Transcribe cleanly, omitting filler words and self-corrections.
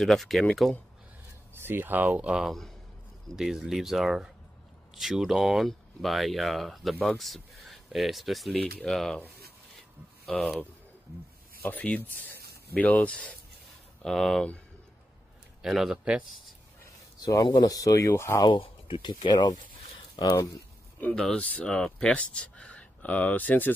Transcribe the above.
Of chemical. See how these leaves are chewed on by the bugs, especially aphids, beetles, and other pests. So I'm gonna show you how to take care of those pests. Since it's